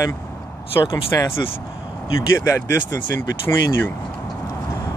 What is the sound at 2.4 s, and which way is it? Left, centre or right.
Speech, left.